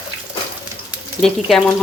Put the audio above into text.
দেখি কেমন।